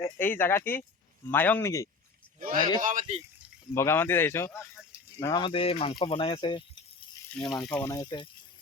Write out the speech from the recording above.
এই জাগা কি মায়ং নেকি? বগামাটিত আহিছোঁ। বগামাটি মাংস বনাই আছে, মাংস বনাই আছে।